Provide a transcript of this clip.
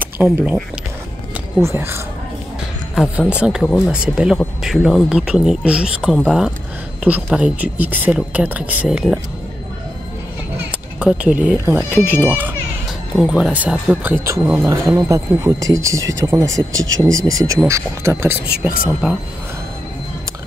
En blanc ou vert. À 25 €, on a ces belles robes pull, hein, boutonnées jusqu'en bas. Toujours pareil, du XL au 4XL. Côtelé, on a que du noir. Donc voilà, c'est à peu près tout. On n'a vraiment pas de nouveautés. 18 €, on a ces petites chemises, mais c'est du manche courte. Après, elles sont super sympas.